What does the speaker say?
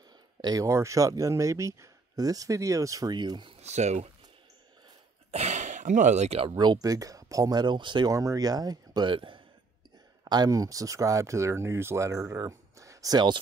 AR shotgun maybe, this video is for you. So, I'm not like a real big Palmetto State Armory guy, but I'm subscribed to their newsletter, their sales.